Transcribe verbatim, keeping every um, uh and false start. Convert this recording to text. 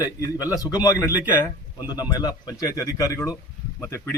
ಇವೆಲ್ಲ ಸುಗಮವಾಗಿ ನಡಲಿಕ್ಕೆ ಒಂದು ನಮ್ಮ ಎಲ್ಲ ಪಂಚಾಯತಿ ಅಧಿಕಾರಿಗಳು ಮತ್ತೆ ಪಿ.